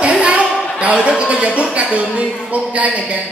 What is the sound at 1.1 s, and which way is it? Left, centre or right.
Speech, right.